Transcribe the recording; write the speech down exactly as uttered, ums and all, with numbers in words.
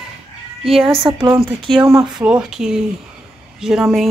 E essa planta aqui é uma flor que geralmente